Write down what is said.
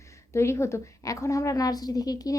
তৈরি হতো। এখন আমরা নার্সারি থেকে কিনে।